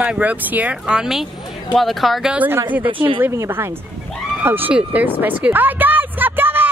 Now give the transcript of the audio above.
My ropes here on me while the car goes. And I the team's leaving you behind. Oh shoot, there's my scoop. All right guys, I'm coming!